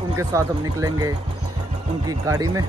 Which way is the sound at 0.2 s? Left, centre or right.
Centre.